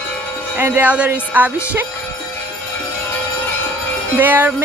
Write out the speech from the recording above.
And the other is Abhishek. They are